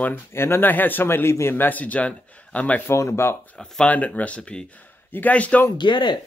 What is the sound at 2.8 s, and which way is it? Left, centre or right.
Speech, left.